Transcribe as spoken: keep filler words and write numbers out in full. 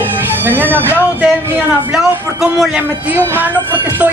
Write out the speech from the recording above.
Me han hablado de él, me han hablado por cómo le metí mano, porque estoy.